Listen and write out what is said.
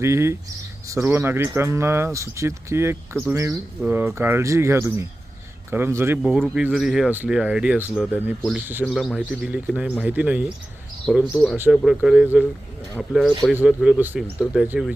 तरीही सर्व नागरिकांना सूचित की एक तुम्ही काळजी घ्या तुम्ही, कारण जरी बहुरूपी जरी हे असले, ID असलं, त्यांनी पोलीस स्टेशनला माहिती दिली की नाही माहिती नाही, परंतु अशा प्रकारे जर आपल्या परिसरात फिरत असतील तर त्याचे.